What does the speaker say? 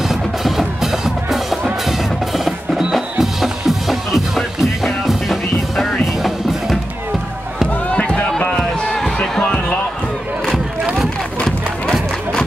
Little swift kick out to the 30. Picked up by Saquon Lawton.